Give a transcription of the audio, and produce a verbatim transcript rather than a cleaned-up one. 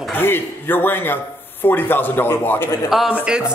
Heath, you're wearing a forty thousand dollar watch on your Um, it's